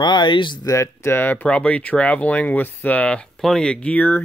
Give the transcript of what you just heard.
That probably traveling with plenty of gear.